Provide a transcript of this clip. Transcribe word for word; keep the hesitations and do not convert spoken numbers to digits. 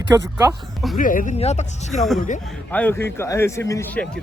비켜줄까? 우리 애들이냐? 딱지치기라고 놀게? 아유, 그니까 아유, 재민이 새끼.